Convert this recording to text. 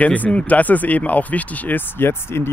Ergänzen, dass es eben auch wichtig ist, jetzt in die